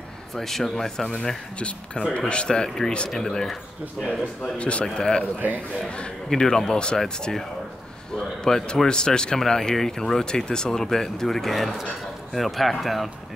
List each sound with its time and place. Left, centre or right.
0.3 s speech: centre
1.1 s speech: left
4.4 s speech: left
4.8 s speech: centre
6.3 s speech: centre
8.5 s speech: centre